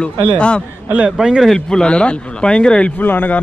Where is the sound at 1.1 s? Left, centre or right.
Centre.